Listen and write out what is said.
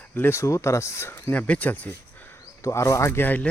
লেচু তারা নিয়ে বেচালছে। তো আরও আগে আইলে।